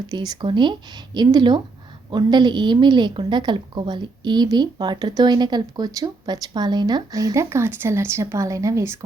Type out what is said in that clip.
తీసుకొని ఇందులో ఉండలు ఏమీ లేకుండా కలుపుకోవాలి. ఇవి వాటర్తో అయినా కలుపుకోవచ్చు, పచ్చిపాలైనా లేదా కాచి చల్లార్చిన పాలైనా వేసుకో.